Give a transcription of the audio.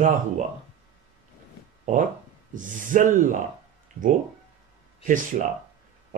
हुआ और ज़ल्ला वो फिसला।